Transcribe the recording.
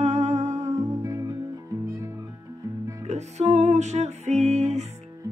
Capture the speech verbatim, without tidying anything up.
Que son cher fils.